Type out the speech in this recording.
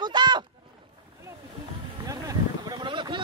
घुसाओ।